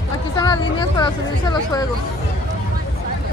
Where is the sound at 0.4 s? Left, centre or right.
Centre.